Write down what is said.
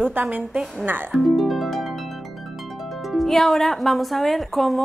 Absolutamente nada. Y ahora vamos a ver cómo